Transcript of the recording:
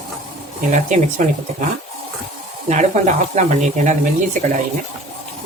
எல்லாத்தையும் மிக்ஸ் பண்ணி கொடுத்துக்கலாம். நான் அடுப்பு வந்து ஆஃப் தான் பண்ணியிருக்கேன், ஏன்னா அது மெல்லிசு கடாயின்னு.